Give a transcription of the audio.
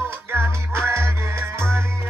Got me bragging. It's money.